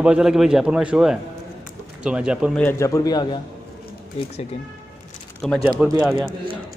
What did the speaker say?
पता चला कि भाई जयपुर में शो है, तो मैं जयपुर भी आ गया। एक सेकेंड, तो मैं जयपुर भी आ गया।